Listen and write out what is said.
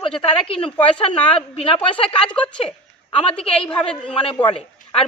বলছে তারা কি পয়সা না, বিনা পয়সায় কাজ করছে? আমার দিকে এইভাবে মানে বলে। আর।